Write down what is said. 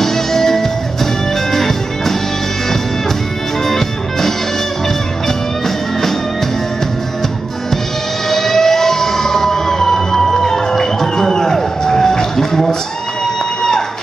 Děkujeme. Díky moc.